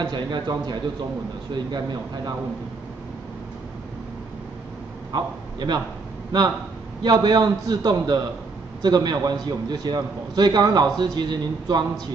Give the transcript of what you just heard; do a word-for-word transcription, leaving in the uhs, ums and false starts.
看起来应该装起来就中文了，所以应该没有太大问题。好，有没有？那要不要用自动的？这个没有关系，我们就先按否。所以刚刚老师其实您装起。